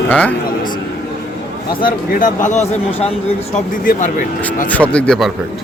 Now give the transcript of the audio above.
হ্যাঁ, বাসার get up ভালো আছে, মোশান সব দিক দিয়ে পারফেক্ট। সব দিক দিয়ে পারফেক্ট।